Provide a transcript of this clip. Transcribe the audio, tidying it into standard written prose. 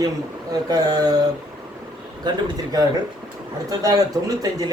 கண்டுபிடித்திருக்கிறார்கள். அடுத்ததாக 95.